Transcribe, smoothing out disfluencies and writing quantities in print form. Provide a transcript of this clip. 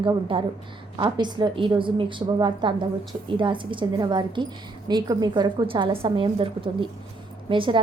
ఉంటారు. ఆఫీసులో ఈరోజు మీకు శుభవార్త అందవచ్చు. ఈ రాశికి చెందిన వారికి మీకు మీ కొరకు చాలా సమయం దొరుకుతుంది. మేషరాశి.